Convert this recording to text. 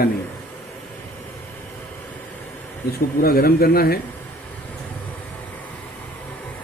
है। इसको पूरा गर्म करना है।